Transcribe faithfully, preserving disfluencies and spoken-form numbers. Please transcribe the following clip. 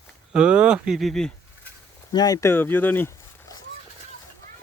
เออ พี่พี่พี่ใหญ่เติบอยู่ตัวนี้